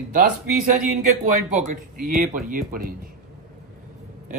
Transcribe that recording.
10 piece है जी इनके coin pocket. ये पड़े जी।